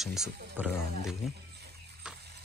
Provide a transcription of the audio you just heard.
సూపర్గా ఉంది.